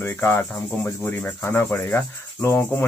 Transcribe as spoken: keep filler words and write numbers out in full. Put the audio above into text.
काट हमको मजबूरी में खाना पड़ेगा। लोगों को।